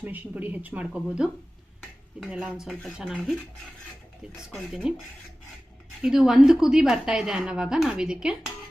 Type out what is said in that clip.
ಮೆಣಸಿನ ಪುಡಿ ಹೆಚ್ಚು ಮಾಡ್ಕೋಬೋದು. ಇದನ್ನೆಲ್ಲ ಒಂದು ಸ್ವಲ್ಪ ಚೆನ್ನಾಗಿ ತಿರ್ಗಿಸ್ಕೊಳ್ತೀನಿ. ಇದು ಒಂದು ಕುದಿ ಬರ್ತಾ ಇದೆ ಅನ್ನೋವಾಗ ನಾವು ಇದಕ್ಕೆ